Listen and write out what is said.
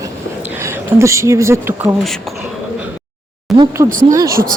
Надо ж її взяти ту кавуську. Ну тут, знаєш, оце.